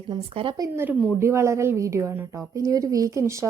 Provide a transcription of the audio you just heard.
നമസ്കാരം. അപ്പോൾ ഇന്നൊരു മുടി വളരൽ വീഡിയോ ആണ് കേട്ടോ. അപ്പോൾ ഇനി ഒരു വീക്ക് ഇൻഷാ.